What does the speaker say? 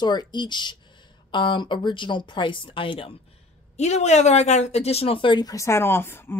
Or each original priced item. Either way, I got an additional 30% off.